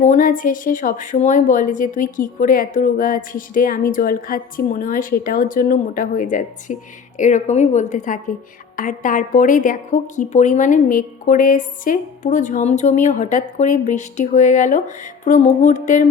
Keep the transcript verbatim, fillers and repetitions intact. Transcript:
বোন আছে, সে সবসময় বলে যে তুই কী করে এত রোগা আছিস রে, আমি জল খাচ্ছি মনে হয় সেটাওর জন্য মোটা হয়ে যাচ্ছি, এরকমই বলতে থাকে। আর তারপরেই দেখো কী পরিমাণে মেঘ করে এসছে, পুরো ঝমঝমিয়ে হঠাৎ করেই বৃষ্টি হয়ে গেল, পুরো মুহূর্তের।